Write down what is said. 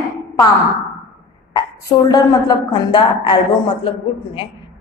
Palm. Shoulder मतलब कंधा, elbow मतलब घुटने।